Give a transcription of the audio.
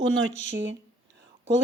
Уночі, коли